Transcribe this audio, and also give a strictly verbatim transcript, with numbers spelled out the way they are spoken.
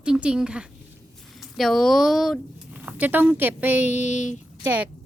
จริง ๆ ค่ะ เดี๋ยวจะต้องเก็บไปแจก